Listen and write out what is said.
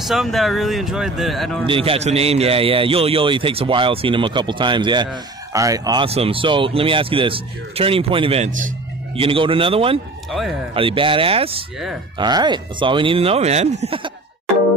Some that I really enjoyed that I don't didn't catch the name. Yeah. It takes a while seeing them a couple times. Yeah. All right, awesome. So let me ask you this: Turning Point events. You gonna go to another one? Oh yeah. Are they badass? Yeah. All right, that's all we need to know, man.